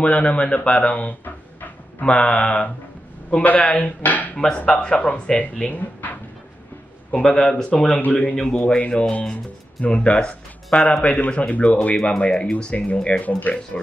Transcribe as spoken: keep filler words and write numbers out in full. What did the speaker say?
Mo lang naman na parang ma kumbaga ma-stop siya from settling. Kumbaga gusto mo lang guluhin yung buhay nung nung dust para pwede mo siyang i-blow away mamaya using yung air compressor.